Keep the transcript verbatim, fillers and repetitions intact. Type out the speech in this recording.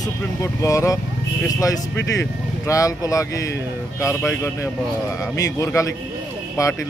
Supreme court गएर यसलाई speedy ट्रायलको लागि कारबाही गर्ने अब हामी गोर्खाली पार्टी।